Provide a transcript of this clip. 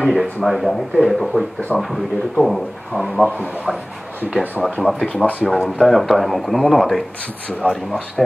でつないであげて、ほいってサンプル入れると、もう Mac の中にシーケンスが決まってきますよみたいな謳い文句のものが出つつありまして。